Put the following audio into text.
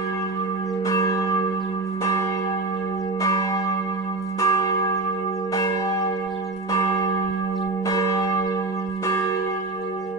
(no speech)